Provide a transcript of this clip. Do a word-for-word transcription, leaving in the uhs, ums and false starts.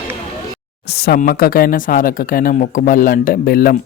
సమ్మక్కకైనా సారక్కకైనా మొక్కుబళ్ళు అంటే బెల్లం.